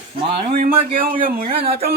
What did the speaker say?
મારું એમાં કેવું છે, મને નતો.